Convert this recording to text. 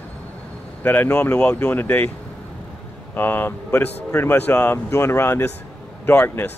that I normally walk during the day. But it's pretty much doing around this darkness.